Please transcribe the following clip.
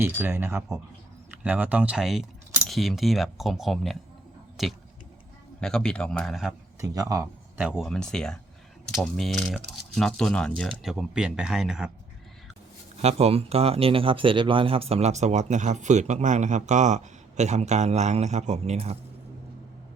ฉีกเลยนะครับผม แล้วก็ต้องใช้ครีมที่แบบคมๆเนี่ย จิก แล้วก็บิดออกมานะครับ ถึงจะออกแต่หัวมันเสีย ผมมีน็อตตัวหนอนเยอะเดี๋ยวผมเปลี่ยนไปให้นะครับ ครับผมก็นี่นะครับเสร็จเรียบร้อยนะครับสำหรับสวอตนะครับ ฝืดมากๆนะครับ ก็ไปทำการล้างนะครับผมนี่นะครับ